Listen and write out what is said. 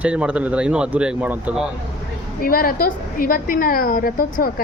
Change ಮಾಡ್ತಾ ಇದ್ದಾರೆ, ಇನ್ನೂ ಅದ್ದೂರಿಯಾಗಿ ಮಾಡುವಂಥದ್ದು. ಇವತ್ತಿನ ರಥೋತ್ಸವ.